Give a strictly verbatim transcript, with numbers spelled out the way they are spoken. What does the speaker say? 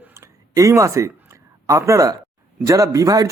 এই মাসে আপনারা যারা বিবাহের।